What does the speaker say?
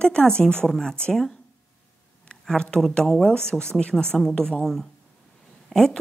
Тази информация? Артур Доуел се усмихна самодоволно. Ето.